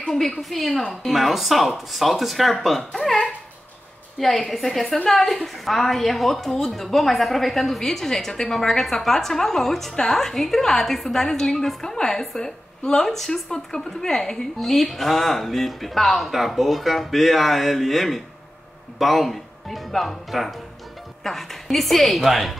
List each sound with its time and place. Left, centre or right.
0.1 s a woman's voice: centre
4.2 s a woman's voice: centre
4.8 s a woman's voice: left
5.1 s a woman's voice: centre